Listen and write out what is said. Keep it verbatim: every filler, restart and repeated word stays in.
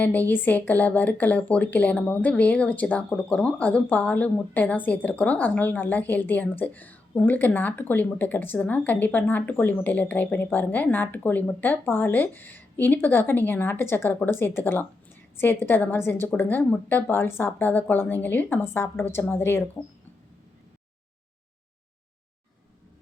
நெய் சேர்க்கலை, வறுக்கலை, பொரிக்கலை, நம்ம வந்து வேக வச்சு தான் கொடுக்குறோம். அதுவும் பால் முட்டை தான் சேர்த்துருக்குறோம். அதனால் நல்லா ஹெல்த்தியானது. உங்களுக்கு நாட்டுக்கோழி முட்டை கிடச்சதுன்னா கண்டிப்பாக நாட்டுக்கோழி முட்டையில் ட்ரை பண்ணி பாருங்கள். நாட்டுக்கோழி முட்டை, பால், இனிப்புக்காக நீங்கள் நாட்டு சக்கரை கூட சேர்த்துக்கலாம். சேர்த்துட்டு அதை மாதிரி செஞ்சு கொடுங்க. முட்டை பால் சாப்பிடாத குழந்தைங்களையும் நம்ம சாப்பிட வச்ச மாதிரி இருக்கும்.